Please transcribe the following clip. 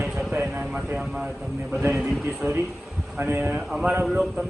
શકતા, એના માટે અમે તમને બધાને દિલથી સોરી. અને અમારા બ્લોગ તમને.